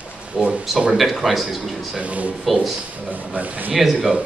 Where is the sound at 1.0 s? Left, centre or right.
Centre.